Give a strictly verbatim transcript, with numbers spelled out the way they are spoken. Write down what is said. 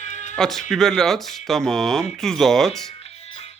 At, biberli at. Tamam. Tuz da at.